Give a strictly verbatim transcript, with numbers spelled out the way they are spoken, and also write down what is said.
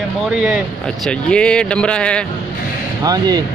मोरी है। अच्छा, ये डमरा है। हाँ जी।